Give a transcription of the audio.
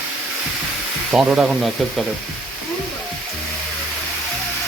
টমেটোটা এখন মেসেজ তাহলে।